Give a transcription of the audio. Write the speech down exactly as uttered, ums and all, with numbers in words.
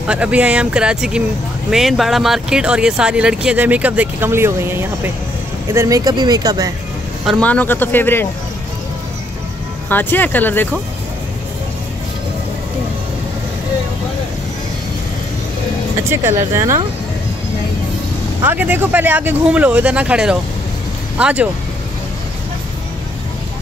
और अभी आए हम कराची की मेन बाड़ा मार्केट और ये सारी लड़कियां जो मेकअप देख के कमली हो गई हैं यहाँ पे। इधर मेकअप ही मेकअप है और मानो का तो फेवरेट। हाँ अच्छे है कलर, देखो अच्छे कलर है ना। आगे देखो, पहले आगे घूम लो, इधर ना खड़े रहो, आ जाओ।